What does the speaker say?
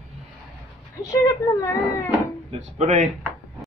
Ang sarap naman. Let's pray.